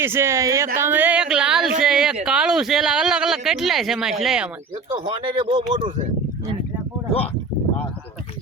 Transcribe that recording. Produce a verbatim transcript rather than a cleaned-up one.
છે એક આમ એક લાલ છે, એક કાળું છે, એટલે અલગ અલગ કેટલાય છે માછ લે આમાં. એક તો હોનેરી બહુ મોટું છે. જો. હા.